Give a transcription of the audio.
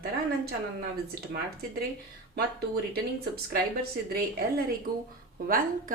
ಥರ ನನ್ನ ಚಾನಲ್ನ ವಿಸಿಟ್ ಮಾಡ್ತಿದ್ರೆ ಮತ್ತು ರಿಟರ್ನಿಂಗ್ ಸಬ್ಸ್ಕ್ರೈಬರ್ಸ್ ಇದ್ದರೆ ಎಲ್ಲರಿಗೂ welcome.